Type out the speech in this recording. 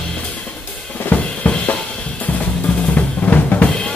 (no speech)